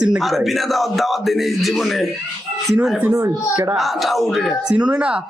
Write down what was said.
আর বিনা দাওয়াত দাওয়াত দেন এই জীবনে। চিনুন চিনুন কেডা? না, তা উঠে। চিনুন না?